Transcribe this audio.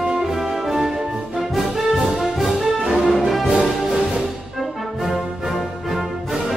(no speech)